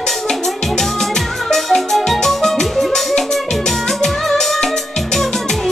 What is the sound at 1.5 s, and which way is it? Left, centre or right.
Music, centre.